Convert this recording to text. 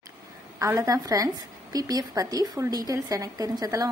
அவ்வளோதான் friends, PPF பற்றி full details எனக்கு தெரிஞ்சதெல்லாம்.